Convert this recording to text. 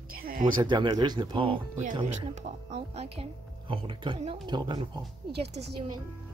Okay. What's that down there? There's Nepal. Look down there. There's Nepal. Oh, I can. I'll hold it. Go ahead. No. Tell about Nepal. You have to zoom in.